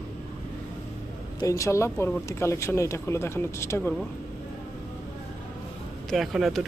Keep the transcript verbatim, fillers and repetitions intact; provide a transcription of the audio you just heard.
তো ইনশাল্লাহ পরবর্তী কালেকশনে এটা খুলে দেখানোর চেষ্টা করব। তো এখন এতটুকু।